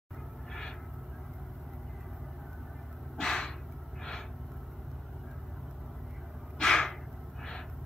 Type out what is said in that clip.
(no speech)